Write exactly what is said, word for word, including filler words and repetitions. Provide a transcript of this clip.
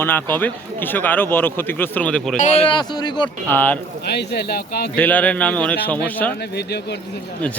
না কবে কৃষক আরো বড় ক্ষতিগ্রস্তের মধ্যে পড়েছে। আর ডিলারের নামে অনেক সমস্যা।